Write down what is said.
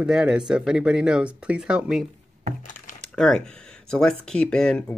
Who that is. So if anybody knows, please help me. All right, so let's keep in.